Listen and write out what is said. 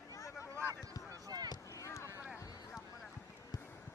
Буде вибивати. Вперед, я вперед.